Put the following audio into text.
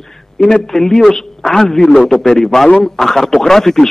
Είναι τελείως άδειλο το περιβάλλον, αχαρτογράφητη.